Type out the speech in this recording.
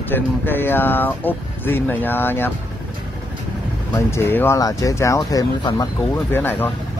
Trên cái ốp zin này nha anh em. Mình chỉ có là chế cháo thêm cái phần mắt cú bên phía này thôi.